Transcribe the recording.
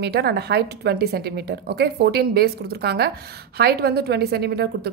And height 20 centimeter. Okay, 14 base கொடுத்துருக்காங்க, height வந்து 20 centimeter கொடுத்துருக்காங்க.